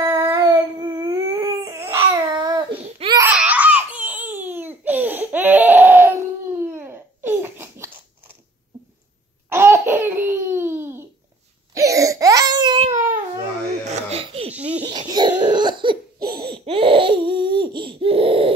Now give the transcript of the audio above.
Saya.